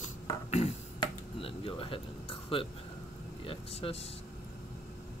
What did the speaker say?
And then go ahead and clip the excess.